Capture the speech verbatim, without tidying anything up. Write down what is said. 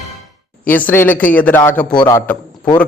இஸ்ரேலுக்கு எதிராக போராட்டம். போர்.